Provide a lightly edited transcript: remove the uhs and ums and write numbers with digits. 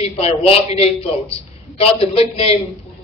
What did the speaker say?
By a whopping 8 votes. Got the nickname.